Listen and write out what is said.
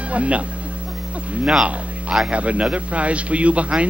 Now, I have another prize for you behind.